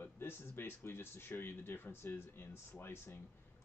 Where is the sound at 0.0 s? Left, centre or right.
Left.